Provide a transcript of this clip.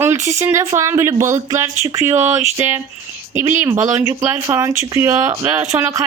Ultisinde falan böyle balıklar çıkıyor işte, ne bileyim baloncuklar falan çıkıyor ve sonra.